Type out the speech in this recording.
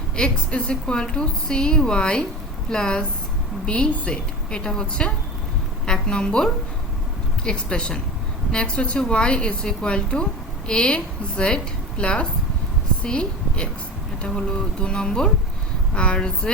X is equal to cy plus bz, এটা হচ্ছে এক নম্বর এক্সপ্রেশন। নেক্সট হচ্ছে y is equal to az plus cx, এটা হলো দু নম্বর। আর z